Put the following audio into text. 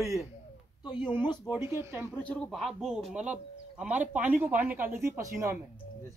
रही है, तो ये उमस बॉडी के टेम्परेचर को बाहर, वो मतलब हमारे पानी को बाहर निकाल देती है पसीना में।